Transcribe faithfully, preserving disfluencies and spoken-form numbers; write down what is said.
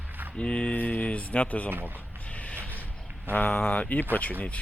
І зняти замок. А, і починити.